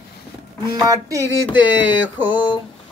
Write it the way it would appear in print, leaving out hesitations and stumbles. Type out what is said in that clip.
মাটির দেহ।